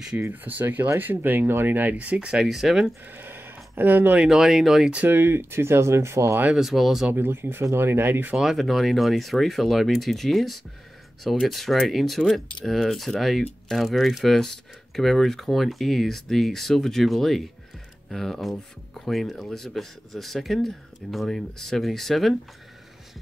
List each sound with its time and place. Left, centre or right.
0.3 s speech: right
2.4 s speech: centre
3.2 s a sound: right
4.3 s speech: centre
5.0 s speech: right
6.6 s speech: centre
7.2 s speech: right
8.5 s speech: centre